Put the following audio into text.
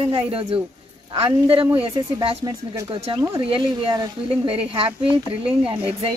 ఈరోజు అందరము SSC batchmates ఇక్కడికి వచ్చాము. Really we are feeling very happy, thrilling and excited.